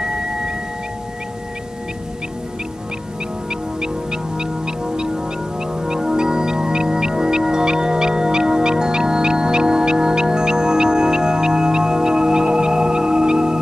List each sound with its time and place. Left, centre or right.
3.4 s music: centre